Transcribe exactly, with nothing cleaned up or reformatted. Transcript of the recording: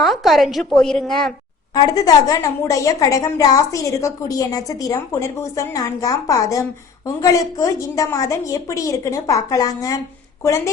கரைஞ்சு போயிருங்க. அடுத்ததாக நம்முடைய கடகம் ராசியில் இருக்கக்கூடிய நட்சத்திரம் புனர்பூசம் நான்காம் பாதம். உங்களுக்கு இந்த மாதம் எப்படி இருக்குன்னு பார்க்கலாங்க. குழந்தை.